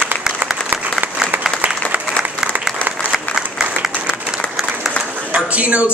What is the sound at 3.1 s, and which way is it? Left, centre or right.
Applause, centre.